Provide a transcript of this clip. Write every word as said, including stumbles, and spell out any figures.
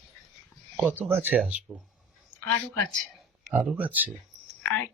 কত কাছে আসবো? আরো কাছে। আরো কাছে। আর।